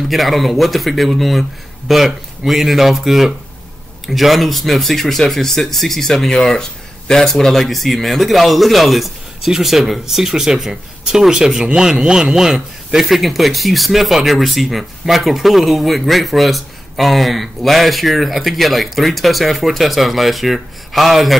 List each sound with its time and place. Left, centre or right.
0.1 s speech: centre